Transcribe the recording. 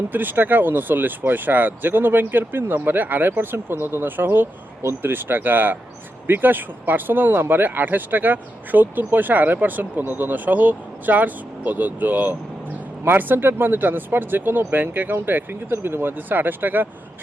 29 টাকা 39 পয়সা। যে কোনো ব্যাংকের পিন নাম্বারে 2.5% প্রণোদনা সহ 29 টাকা। বিকাশ পার্সোনাল নাম্বারে 28 টাকা 70 পয়সা, 2.5% প্রণোদনা সহ চার্জ প্রযোজ্য। মার্চেন্ট্রেড মানি ট্রান্সফার, যে কোনো ব্যাংক অ্যাকাউন্টে 1 রিঙ্গিতের বিনিময়ে দিচ্ছে 28 টাকা।